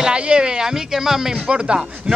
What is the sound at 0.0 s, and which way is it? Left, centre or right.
Speech, right.